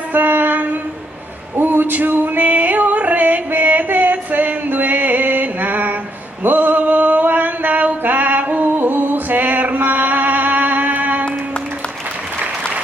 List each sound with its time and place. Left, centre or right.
0.1 s female singing: right
1.6 s yodeling: right
6.4 s mantra: right
8.6 s music: right